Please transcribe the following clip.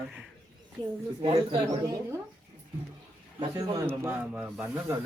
कशाच बांधणार.